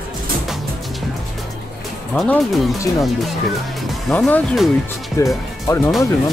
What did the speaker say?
71なんですけど、71ってあれ77。